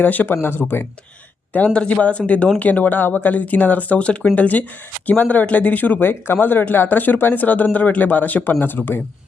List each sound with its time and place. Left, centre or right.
0.0 s speech: left
6.0 s speech: left